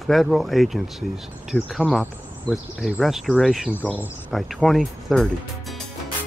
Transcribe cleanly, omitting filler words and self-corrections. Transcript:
Federal agencies to come up with a restoration goal by 2030.